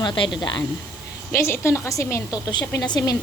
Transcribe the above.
Muna tayo dadaan. Guys, ito nakasemento to siya. Pinasemento.